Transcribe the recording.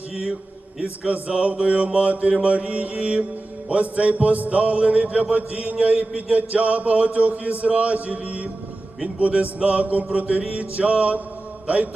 Їх і сказав до його матері Марії: ось цей поставлений для падіння і підняття багатьох Ізраїлів, він буде знаком протиріччя, та й.